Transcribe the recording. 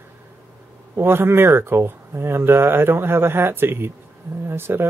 What a miracle. And I don't have a hat to eat. I said I